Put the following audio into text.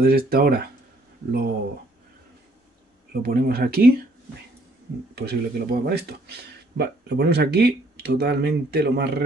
Entonces esta ahora lo ponemos aquí. Posible que lo ponga con esto. Vale, lo ponemos aquí totalmente lo más.